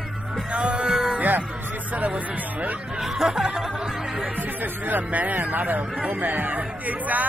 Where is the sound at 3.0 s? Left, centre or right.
Centre.